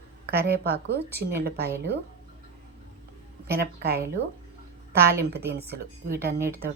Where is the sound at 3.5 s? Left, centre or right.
Right.